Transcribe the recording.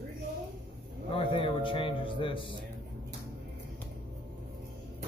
The only thing I would change is this.